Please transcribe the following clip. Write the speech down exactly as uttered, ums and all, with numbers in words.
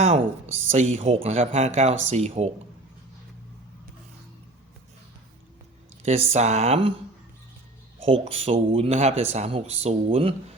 สี่หกนะครับห้าเก้าสี่หก เจ็ดสาม หกศูนย์นะครับเจ็ดสามหกศูนย์